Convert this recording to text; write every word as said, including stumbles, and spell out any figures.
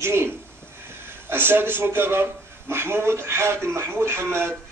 جنين. السادس مكرر محمود حاتم محمود حماد.